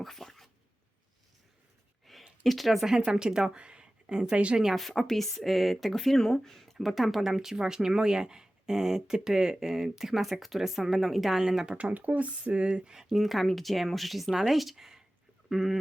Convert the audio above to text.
Form. Jeszcze raz zachęcam Cię do zajrzenia w opis tego filmu, bo tam podam Ci właśnie moje typy tych masek, które będą idealne na początku, z linkami, gdzie możesz je znaleźć.